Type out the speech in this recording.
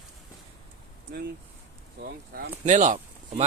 หนึ่ง สอง สาม Ne lok.